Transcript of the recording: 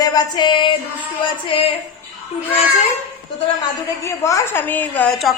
আছে, দুষ্টু আছে, টুনু আছে। তো তোরা মাদুরে গিয়ে বস, আমি।